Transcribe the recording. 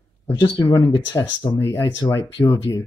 I've just been running a test on the 808 PureView.